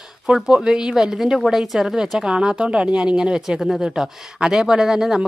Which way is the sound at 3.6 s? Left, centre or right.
Centre.